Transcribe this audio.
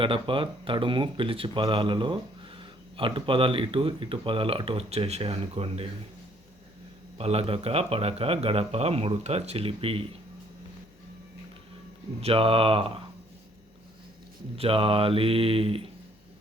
గడప, తడుము, పిలిచి పదాలలో అటు పదాలు ఇటు, ఇటు పదాలు అటు వచ్చేసాయి అనుకోండి. పలక, పడక, గడప, ముడత, చిలిపి. జా, జాలి.